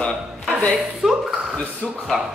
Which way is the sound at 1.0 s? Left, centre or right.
Centre.